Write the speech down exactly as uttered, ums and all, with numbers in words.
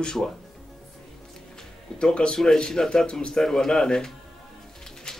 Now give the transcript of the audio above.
Rushwa. Kutoka sura ya ishirini na tatu mstari wa nane.